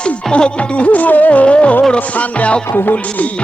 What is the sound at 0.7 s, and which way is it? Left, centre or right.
Music, left.